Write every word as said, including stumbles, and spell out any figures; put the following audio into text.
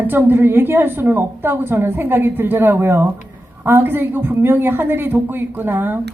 단점들을 얘기할 수는 없다고 저는 생각이 들더라고요. 아, 그래서 이거 분명히 하늘이 돕고 있구나.